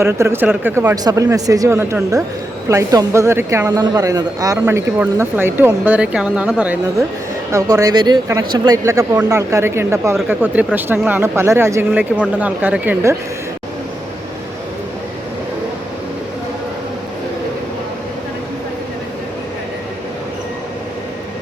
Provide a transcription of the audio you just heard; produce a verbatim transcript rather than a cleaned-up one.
ഓരോരുത്തർക്ക് ചിലർക്കൊക്കെ വാട്സാപ്പിൽ മെസ്സേജ് വന്നിട്ടുണ്ട്, ഫ്ലൈറ്റ് ഒമ്പതരയ്ക്കാണെന്നാണ് പറയുന്നത്. ആറ് മണിക്ക് പോകണമെന്ന ഫ്ലൈറ്റ് ഒമ്പതരയ്ക്കാണെന്നാണ് പറയുന്നത്. അപ്പോൾ കുറേ പേര് കണക്ഷൻ ഫ്ലൈറ്റിലൊക്കെ പോകേണ്ട ആൾക്കാരൊക്കെ ഉണ്ട്. അപ്പോൾ അവർക്കൊക്കെ ഒത്തിരി പ്രശ്നങ്ങളാണ്. പല രാജ്യങ്ങളിലേക്ക് പോകേണ്ടുന്ന ആൾക്കാരൊക്കെ ഉണ്ട്.